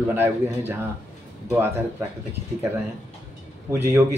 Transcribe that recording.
बनाए हुए हैं, जहाँ गौ आधारित प्राकृतिक खेती कर रहे हैं। पूज्य योगी।